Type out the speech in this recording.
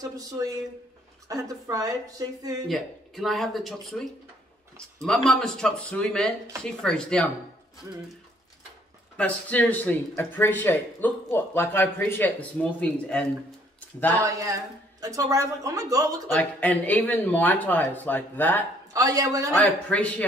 Chop suey. I had the fried seafood. Yeah. Can I have the chop suey? My mama's chop suey, man. She throws down. But seriously, appreciate. Look what, like, I appreciate the small things and that. Oh, yeah. I told Ray, I was like, oh my God, look at that. Like, and even Mai Tais, like that. Oh, yeah, we're gonna. I appreciate.